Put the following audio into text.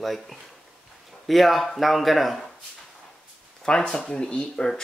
Now I'm going to find something to eat or